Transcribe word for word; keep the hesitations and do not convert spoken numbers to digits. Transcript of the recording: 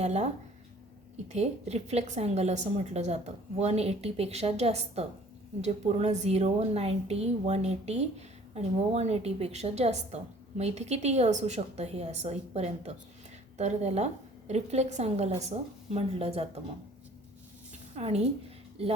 याला इथे reflex angle असं म्हटलं जातं. वन एटीपेक्षा जास्त म्हणजे पूर्ण zero, ninety, one eighty आणि मग वन एटीपेक्षा जास्त. मग इथे कितीही असू शकतं हे असं इथपर्यंत, तर त्याला रिफ्लेक्स अँगल असं म्हटलं जातं मग. आणि.